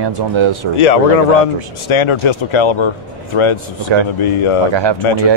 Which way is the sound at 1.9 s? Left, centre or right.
Left.